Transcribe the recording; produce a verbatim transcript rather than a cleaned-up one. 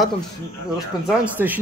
Jadąc, rozpędzając ten silnik.